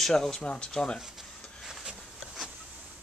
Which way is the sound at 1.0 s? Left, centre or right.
Centre.